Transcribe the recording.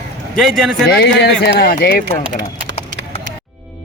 Jai Janasena. Jai Janasena, Jai Pawan Kalyan.